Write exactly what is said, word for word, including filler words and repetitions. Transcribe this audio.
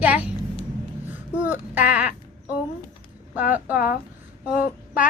Yes. U A Um B O O.